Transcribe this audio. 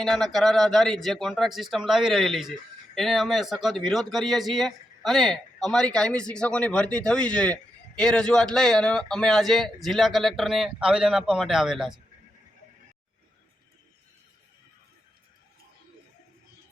મહિનાના કરાર આધારિત જે કોન્ટ્રાક્ટ સિસ્ટમ લાવી રહેલી છે એને અમે સખત વિરોધ કરીએ છીએ અને અમારી કાયમી શિક્ષકોની ભરતી થવી જોઈએ એ રજૂઆત લઈ અને અમે આજે જિલ્લા કલેક્ટરને આવેદન આપવા માટે આવેલા છે.